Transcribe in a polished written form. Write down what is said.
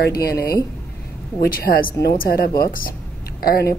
rDNA, which has no TATA box, RNA